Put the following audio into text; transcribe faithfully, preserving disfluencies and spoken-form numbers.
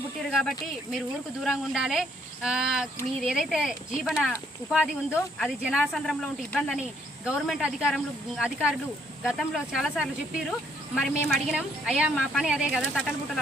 పుట్టిరు కాబట్టి మీరు ఊరుకు దూరంగా ఉండాలి. ఆ, మీది ఏదైతే జీవన ఉపాధి ఉందో అది జనాసంద్రంలో ఉంటే ఇబ్బంది అని గవర్నమెంట్ అధికారంలో అధికారులు గతంలో చాలాసార్లు చెప్పారు. మరి మేము అడిగినాం, అయ్యా మా పని అదే కదా, తట్టలు బుట్టలు.